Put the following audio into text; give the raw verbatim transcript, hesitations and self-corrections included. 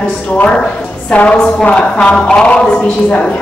Store cells from, from all of the species that we